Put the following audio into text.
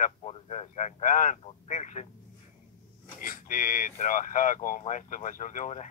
Por Gangán, por Telsen. Trabajaba como maestro mayor de obra.